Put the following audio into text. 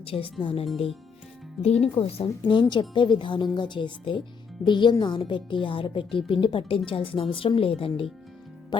చేస్తున్నానండి. దీనికోసం నేను చెప్పే విధానంగా చేస్తే బియ్యం నానబెట్టి ఆరబెట్టి పిండి పట్టించాల్సిన అవసరం లేదండి.